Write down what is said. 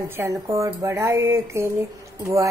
चनकोट बड़ाई कीनी।